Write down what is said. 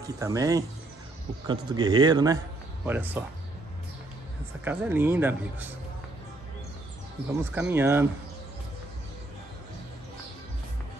Aqui também, o Canto do Guerreiro, né? Olha só. Essa casa é linda, amigos. Vamos caminhando.